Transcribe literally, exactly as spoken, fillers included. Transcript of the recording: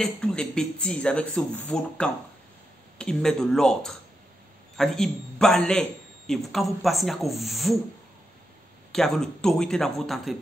Toutes les bêtises avec ce volcan qui met de l'ordre. C'est-à-dire, il balaie. Et quand vous passez, il n'y a que vous qui avez l'autorité dans votre entreprise.